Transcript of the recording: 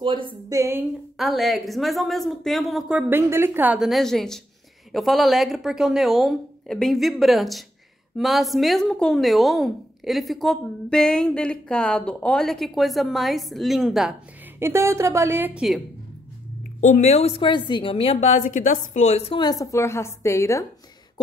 Cores bem alegres, mas ao mesmo tempo uma cor bem delicada, né, gente? Eu falo alegre porque o neon é bem vibrante, mas mesmo com o neon, ele ficou bem delicado. Olha que coisa mais linda! Então, eu trabalhei aqui o meu squarezinho, a minha base aqui das flores, com essa flor rasteira.